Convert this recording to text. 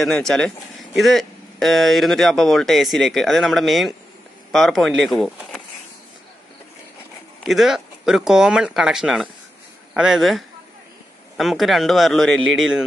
എന്ന് വെച്ചാൽ ഇത് 240 വോൾട്ട് AC-യിലേക്ക്, അതായത് നമ്മുടെ മെയിൻ പവർ പോയിന്റിലേക്ക് പോകും. ഇത് ഒരു കോമൺ കണക്ഷനാണ്. അതായത് നമുക്ക് രണ്ട് വയറിലൊരു LED-യിൽ.